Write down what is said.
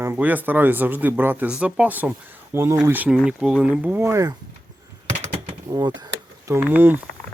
Бо я стараюсь завжди брати з запасом, воно лишнім ніколи не буває. От, тому.